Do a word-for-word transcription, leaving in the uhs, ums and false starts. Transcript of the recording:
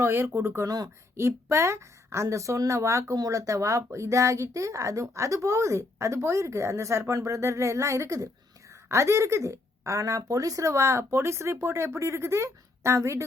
Lawyer கொடுக்கணும். இப்போ அந்த சொன்ன வாக்குமூலத்தை வா இதாகிட்டு அது அது போகுது, அது போயிருக்கு. அந்த சர்பன் பிரதரில் எல்லாம் இருக்குது, அது இருக்குது. ஆனால் போலீஸில் வா போலீஸ் ரிப்போர்ட் எப்படி இருக்குது? தான் வீட்டுக்கு.